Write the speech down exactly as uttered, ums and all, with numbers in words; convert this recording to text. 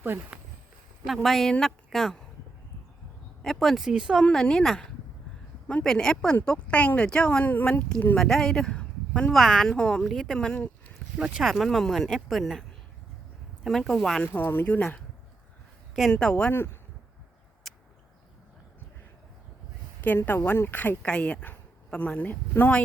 เปิ้ล นักใบนักเก้า แอปเปิลสีส้มน่ะนี่น่ะ มันเป๋นแอปเปิลตกแต่งเด้อเจ้า มันมันกิ๋นบ่ได้เด้อ มันหวานหอมดี แต่มันรสชาติมันบ่เหมือนแอปเปิลน่ะ แต่มันก็หวานหอมอยู่น่ะ แก่นเต้าวัน แก่นเต้าวันไข่ไก่อะ ประมาณเนี้ย น้อย